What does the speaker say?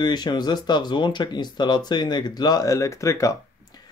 Się zestaw złączek instalacyjnych dla elektryka.